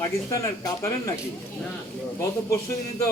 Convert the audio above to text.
পাকিস্তানের কাতারের নাকি? গত পরশু দিনই তো।